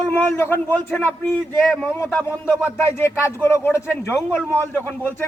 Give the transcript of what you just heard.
জঙ্গলমহল যখন বলছেন আপনি যে মমতা বন্দ্যোপাধ্যায় যে কাজগুলো করেছেন, জঙ্গলমহল যখন বলছেন।